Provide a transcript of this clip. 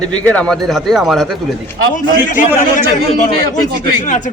Certificate আমাদের হাতে, আমার হাতে তুলে দিই। কি মনে করছেন?